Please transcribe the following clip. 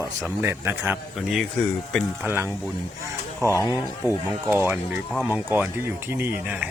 สำเร็จนะครับตัวนี้คือเป็นพลังบุญของปู่มังกรหรือพ่อมังกรที่อยู่ที่นี่นะ